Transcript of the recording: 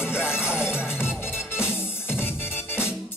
Back home.